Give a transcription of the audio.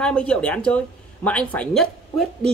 20 triệu để ăn chơi, mà anh phải nhất quyết đi.